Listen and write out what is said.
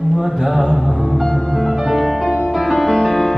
Вода.